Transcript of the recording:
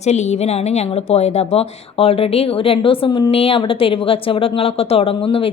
ലീവിനാണ് ഞങ്ങൾ പോയത്. അപ്പോൾ ഓൾറെഡി 2 ദിവസം മുന്നേ അവിടെ തെരുവ് കച്ചവടങ്ങളൊക്കെ തുടങ്ങുമെന്ന്.